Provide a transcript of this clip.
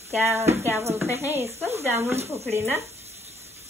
क्या क्या बोलते हैं इसको, जामुन फुफड़ी ना।